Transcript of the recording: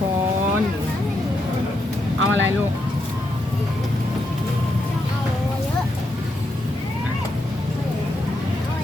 คน เอาอะไรลูก เอาเยอะ